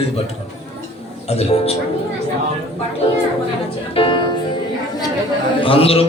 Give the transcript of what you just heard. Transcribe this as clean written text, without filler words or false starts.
ఇది పట్టుకోండి, అది అందరూ.